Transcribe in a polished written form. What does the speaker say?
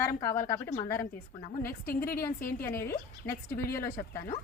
మందారం కావాలి కాబట్టి మందారం తీసుకున్నాము. నెక్స్ట్ ఇంగ్రీడియంట్స్ ఏంటి అనేది నెక్స్ట్ వీడియోలో చెప్తాను.